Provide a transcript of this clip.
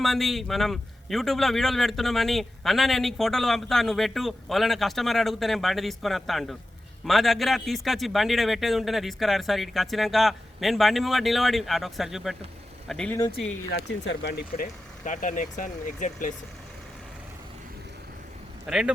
మంది మనం యూట్యూబ్లో వీడియోలు పెడుతున్నామని, అన్న నేను నీకు ఫోటోలు పంపుతా, నువ్వు పెట్టు, వాళ్ళని కస్టమర్ అడిగితే నేను బండి తీసుకొని వస్తా అంటారు. మా దగ్గర తీసుకొచ్చి బండి ఈడ పెట్టేది ఉంటేనే తీసుకురారు సార్. ఇక్కడికి వచ్చినాక నేను బండి ముంగట నిలబడి, అటు ఒకసారి చూపెట్టు. ఆ ఢిల్లీ నుంచి ఇది వచ్చింది సార్ బండి ఇప్పుడే, టాటా నెక్సాన్ ఎగ్జెడ్ ప్లస్ రెండు.